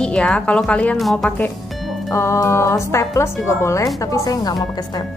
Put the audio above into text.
Ya, kalau kalian mau pakai staples juga boleh, tapi saya nggak mau pakai.